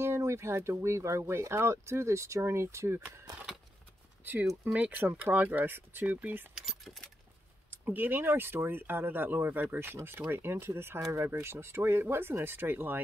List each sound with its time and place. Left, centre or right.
0.0 s speech: right
4.2 s speech: right
6.5 s keys jangling: centre
7.7 s speech: right